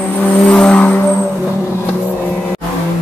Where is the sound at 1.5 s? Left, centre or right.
Left.